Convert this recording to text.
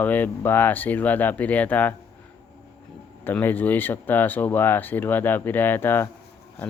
હવે બા આશીર્વાદ આપી રહ્યા હતા. તમે જોઈ શકતા હશો, બા આશીર્વાદ આપી રહ્યા હતા.